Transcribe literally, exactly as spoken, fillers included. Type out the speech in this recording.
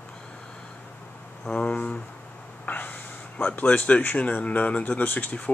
Um, my PlayStation and uh, Nintendo sixty-four.